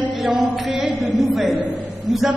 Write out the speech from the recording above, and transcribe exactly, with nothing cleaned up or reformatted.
Et à en créer de nouvelles. Nous avons